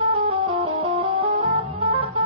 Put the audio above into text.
(no speech)